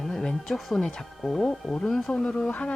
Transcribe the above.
왼쪽 손에 잡고 오른손으로 하나.